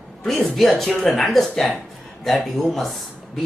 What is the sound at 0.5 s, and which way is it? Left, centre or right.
Speech, centre.